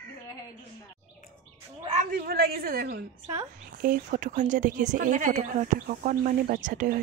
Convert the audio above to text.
পুৰা বিহু লাগিছে দেখোন। এই ফটোখন যে দেখিছে, এই ফটোখনত থকা অকণমানি বাচ্ছাটোৱে।